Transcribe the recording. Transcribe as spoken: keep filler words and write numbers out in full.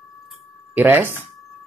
Erase.